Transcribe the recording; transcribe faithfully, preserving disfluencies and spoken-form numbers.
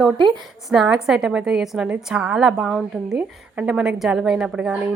తోటి snacks item అయితే చేస్తున్నాను. చాలా బాగుంటుంది. అంటే మనకి జలుబు అయినప్పుడు కానీ.